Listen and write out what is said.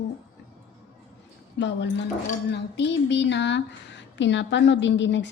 Bawal manood ng TV na pinapanood, hindi.